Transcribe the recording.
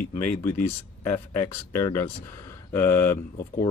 made with these FX airguns. Of course,